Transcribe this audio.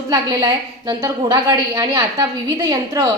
लागलेला आहे. नंतर घोडागाडी आणि आता विविध यंत्र.